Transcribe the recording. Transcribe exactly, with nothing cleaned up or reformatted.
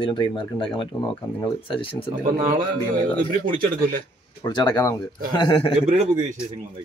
എന്തെങ്കിലും trade mark ഉണ്ടാക്കാൻ പറ്റുമോ നോക്കാം. നിങ്ങൾ സജഷൻസ് അപ്പൊ നാളെ ഗബ്രി പൊളിച്ചെടുക്കൂല്ലേ? പൊളിച്ചടക്കാം നമുക്ക്. ഗബ്രിയുടെ പുതിയ വിശേഷങ്ങൾ?